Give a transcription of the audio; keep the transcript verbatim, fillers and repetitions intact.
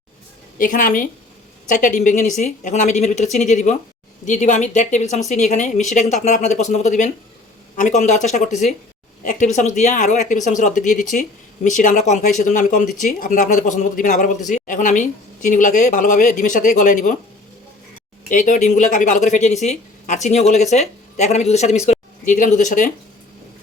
এখানে আমি চারটা ডিম ভেঙে নিছি। এখন আমি ডিমের ভিতরে চিনি দিয়ে দিব। দিয়ে দিব আমি দেড় টেবিল চামচ চিনি। এখানে মিষ্টিটা কিন্তু আপনারা আপনাদের পছন্দ মতো দিবেন, আমি কম দেওয়ার চেষ্টা করতেছি। এক টেবিল চামচ দিয়ে আরও এক টেবিল চামচের অর্ধেক দিয়ে দিচ্ছি। মিষ্টিটা আমরা কম খাই, সেজন্য আমি কম দিচ্ছি, আপনারা আপনাদের পছন্দ মতো দিবেন, আবার বলতেছি। এখন আমি চিনিগুলোকে ভালোভাবে ডিমের সাথে গলায় নিব। এই তো ডিমগুলোকে আমি ভালো করে ফেটিয়ে নিছি আর চিনিও গলে গেছে। তো এখন আমি দুধের সাথে মিক্স করে দিয়ে দিলাম দুধের সাথে।